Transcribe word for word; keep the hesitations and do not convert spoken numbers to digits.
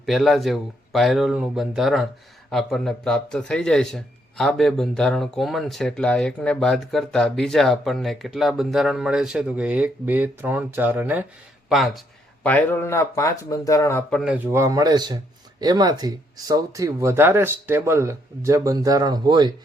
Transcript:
પહેલાં જેવું પાયરોલનું બંધારણ આપણને પ્રાપ્ત થઈ જાય છે. આ બે બંધારણ કોમન છે, એટલે આ એકને બાદ કરતા બીજા આપણને કેટલા બંધારણ મળે છે? તો કે એક, બે, ત્રણ, ચાર અને પાંચ. પાયરોલના પાંચ બંધારણ આપણને જોવા મળે છે. એમાંથી સૌથી વધારે સ્ટેબલ જે બંધારણ હોય.